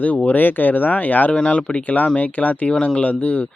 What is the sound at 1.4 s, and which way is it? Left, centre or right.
Speech, left.